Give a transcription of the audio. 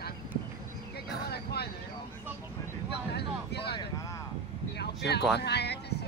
伤悬。